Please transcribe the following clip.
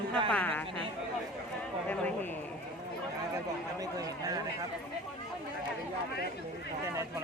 ผ้าป่าค่ะ จะมาแห่ แกบอกไม่เคยเห็นหน้านะครับ แต่ในโทร